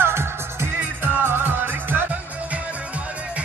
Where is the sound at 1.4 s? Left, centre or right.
Right.